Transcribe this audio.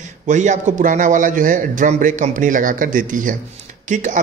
वही आपको पुराना वाला जो है drum brake company लगा कर देती है। किक।